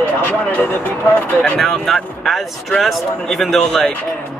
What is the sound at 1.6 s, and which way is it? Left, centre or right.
Speech, centre.